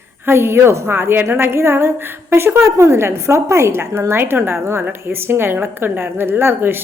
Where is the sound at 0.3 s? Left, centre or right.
Right.